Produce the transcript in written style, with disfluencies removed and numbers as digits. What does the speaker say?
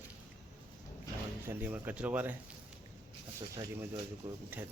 આ બાજુ ચંડીમાં કચરો વારે. આ સોસાયટીમાં જો હજુ કોઈ ઉઠ્યા જ.